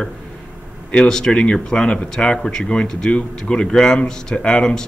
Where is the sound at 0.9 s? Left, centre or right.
Centre.